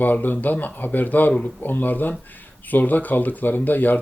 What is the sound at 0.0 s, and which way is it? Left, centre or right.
Speech, left.